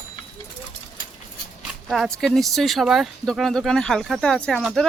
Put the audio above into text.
তা আজকে নিশ্চয়ই সবার দোকানে দোকানে হালখাতা আছে, আমাদেরও।